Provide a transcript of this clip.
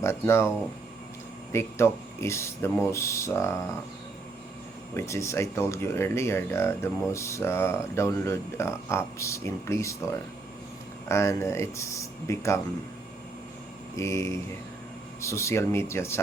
But now TikTok is the most, which is I told you earlier, the most download apps in Play Store, and it's become a social media.